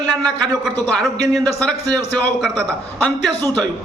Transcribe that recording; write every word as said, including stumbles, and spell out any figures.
કલ્યાણના કાર્યો કરતો હતો, આરોગ્યની અંદર સરસ સેવાઓ કરતા હતા. અંતે શું થયું?